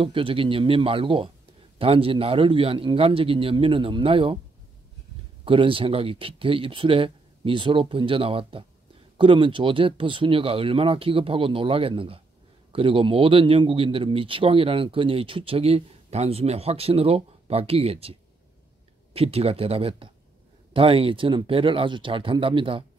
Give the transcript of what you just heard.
기독교적인 연민 말고 단지 나를 위한 인간적인 연민은 없나요? 그런 생각이 키티의 입술에 미소로 번져나왔다. 그러면 조제프 수녀가 얼마나 기급하고 놀라겠는가. 그리고 모든 영국인들은 미치광이라는 그녀의 추측이 단숨에 확신으로 바뀌겠지. 키티가 대답했다. 다행히 저는 배를 아주 잘 탄답니다.